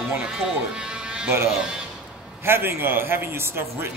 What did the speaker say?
One accord. But having your stuff written.